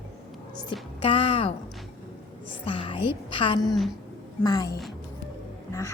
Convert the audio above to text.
19 สายพันธุ์ใหม่ นะคะ